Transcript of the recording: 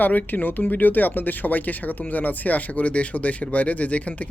আরও একটি নতুন ভিডিওতে আপনাদের সবাইকে স্বাগতম জানাচ্ছি। আশা করি দেশ ও দেশের বাইরে যে যেখান থেকে